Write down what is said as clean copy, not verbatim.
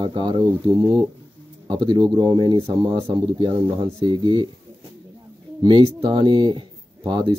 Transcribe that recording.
ආකාරව උතුම් වූ අප තිලෝගුරු මෑණී සම්මා සම්බුදු පියාණන් වහන්සේගේ මේ ස්ථානයේ පාද.